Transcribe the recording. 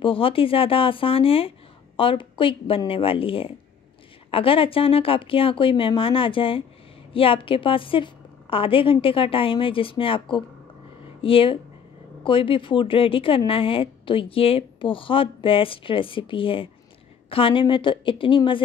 बहुत ही ज़्यादा आसान है और क्विक बनने वाली है। अगर अचानक आपके यहाँ कोई मेहमान आ जाए या आपके पास सिर्फ आधे घंटे का टाइम है जिसमें आपको ये कोई भी फूड रेडी करना है, तो ये बहुत बेस्ट रेसिपी है। खाने में तो इतनी मज़े।